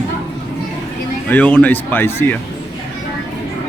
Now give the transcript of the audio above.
Ayoko na spicy ah.